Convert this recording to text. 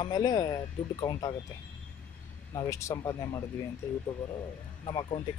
ಆಮೇಲೆ ದುಡ್ಡು ಕೌಂಟ್ ಆಗುತ್ತೆ, ನಾವು ಎಷ್ಟು ಸಂಪಾದನೆ ಮಾಡಿದ್ವಿ ಅಂತ ಯೂಟ್ಯೂಬರು ನಮ್ಮ ಅಕೌಂಟಿಗೆ.